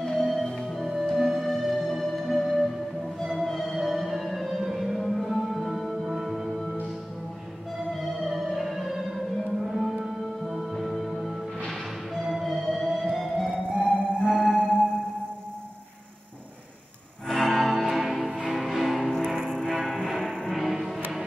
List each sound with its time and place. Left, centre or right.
0.0 s music: centre
7.9 s music: centre
13.7 s music: left
17.3 s music: centre
19.3 s music: centre
20.1 s music: centre